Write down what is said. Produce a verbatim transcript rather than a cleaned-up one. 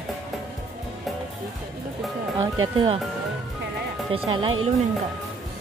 Ờ chả thưa. Chả xài lấy lúc này gọi.